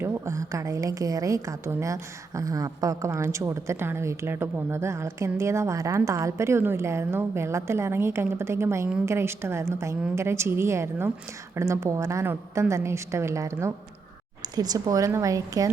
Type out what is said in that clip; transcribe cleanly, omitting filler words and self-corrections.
ഒരു കടയിൽ കയറി കാത്തൂന് അപ്പമൊക്കെ വാങ്ങിച്ചു കൊടുത്തിട്ടാണ് വീട്ടിലോട്ട് പോകുന്നത്. ആൾക്ക് എന്ത് ചെയ്താൽ വരാൻ താല്പര്യമൊന്നുമില്ലായിരുന്നു. വെള്ളത്തിലിറങ്ങി കഴിഞ്ഞപ്പോഴത്തേക്കും ഭയങ്കര ഇഷ്ടമായിരുന്നു, ഭയങ്കര ചിരിയായിരുന്നു. അവിടുന്ന് പോരാൻ ഒട്ടും തന്നെ ഇഷ്ടമില്ലായിരുന്നു. തിരിച്ച് പോരുന്ന വഴിക്ക്.